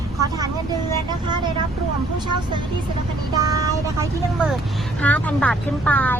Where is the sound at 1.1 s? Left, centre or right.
Centre.